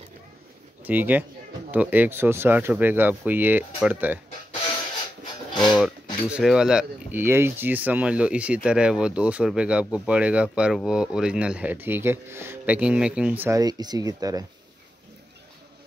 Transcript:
ठीक है। तो 160 रुपये का आपको ये पड़ता है। और दूसरे वाला यही चीज़ समझ लो इसी तरह वो 200 रुपये का आपको पड़ेगा, पर वो ओरिजिनल है, ठीक है। पैकिंग मेकिंग सारी इसी की तरह।